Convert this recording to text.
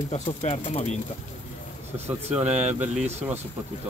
Sofferta ma vinta. Sensazione bellissima, soprattutto.